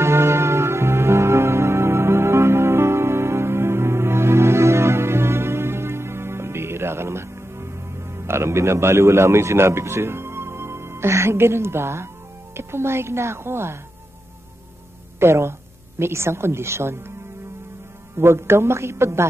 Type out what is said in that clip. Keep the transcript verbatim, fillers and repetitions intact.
Pambihira ka naman. Parang binabaliwala mo yung sinabi ko sa'yo. Ganun ba? Eh, pumayag na ako ah. Pero may isang kondisyon. Huwag kang makipagbati.